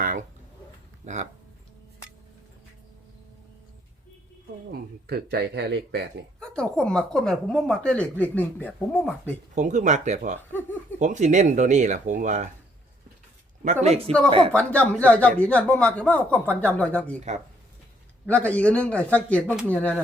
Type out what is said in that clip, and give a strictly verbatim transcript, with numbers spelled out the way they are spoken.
างนะครับถึกใจแท้เลขแปดนี่ แต่ว่าความมักความแม่นผมบ่มักได้เลขเลขหนึ่งแปดผมบ่มักเด้ ผมคือมักแต่พอ ผมสิเน้นตัวนี้แหละผมว่า มักเลขสิบ แต่ว่าความฝันย้ำแล้วย้ำอีกย้ำบ่มักว่าความฝันย้ำแล้วย้ำอีก ครับ แล้วก็อีกอันหนึงไอ้สังเกตบางเนี่ยนะ